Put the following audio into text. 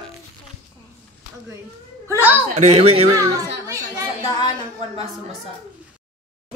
Okay. Ano, iwi, iwi, iwi. Basa daan ang kuan baso basa.